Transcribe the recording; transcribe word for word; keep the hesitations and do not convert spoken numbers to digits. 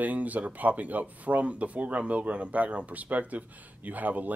Things that are popping up from the foreground, middle ground, and background perspective. You have a